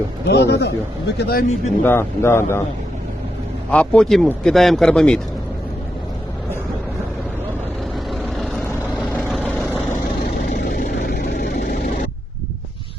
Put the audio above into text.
Да. Викидаємо її під Да. А потім кидаємо карбамід.